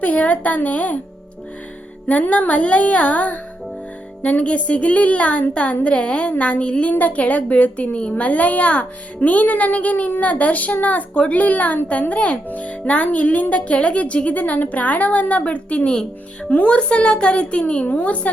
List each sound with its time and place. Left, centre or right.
0.0 s a woman's voice: left
2.0 s a child's voice: left